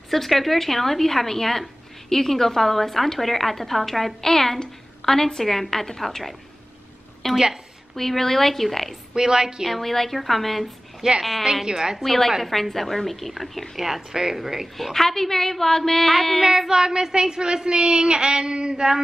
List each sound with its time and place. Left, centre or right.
0.1 s a woman's voice: centre
9.1 s speech: right
9.7 s a woman's voice: centre
11.0 s a woman's voice: right
12.0 s a woman's voice: centre
12.5 s a woman's voice: centre
13.8 s speech: centre
14.8 s a woman's voice: centre
16.3 s speech: centre